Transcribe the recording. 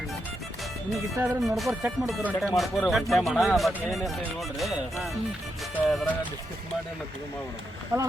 ನಿಮಗೆ ಇಷ್ಟ ಆದ್ರೆ ನೋಡ್ಕೊರ್, ಚೆಕ್ ಮಾಡ್ಕೊರ. ಚೆಕ್ ಮಾಡ್ಕೋರಿ ಒನ್ ಟೈಮ್ ಅಣ್ಣ. ಮತ್ತೆ ಏನೈತೆ ನೋಡ್ರಿ, ಮತ್ತೆ ಅದ್ರಾಗ ಡಿಸ್ಕಸ್ ಮಾಡಿ ಮತ್ತೆ ಇದು ಮಾಡ್ಬಿಡೋಣ. ಅಲ್ಲ.